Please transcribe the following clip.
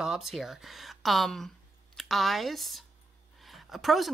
Jobs here. Eyes, pros and